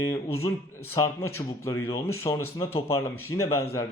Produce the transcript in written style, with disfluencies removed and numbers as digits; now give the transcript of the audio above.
Uzun sarkma çubuklarıyla olmuş. Sonrasında toparlamış. Yine benzer.